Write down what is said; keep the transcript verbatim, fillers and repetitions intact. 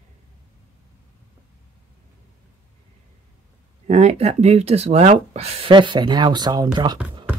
Right, that moved as well. Fiffing hell, Sandra.